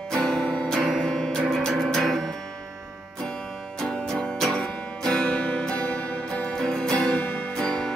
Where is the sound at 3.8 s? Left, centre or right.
Centre.